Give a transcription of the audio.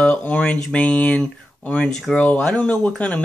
Orange Man, Orange Girl. I don't know what kind of